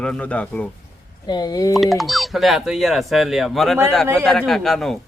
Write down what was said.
મરણનો દાખલો. એ. એટલે આ તો યાર હશે લે, મરણનો દાખલો મારે નહીં તારા હજુ. કાકાનો.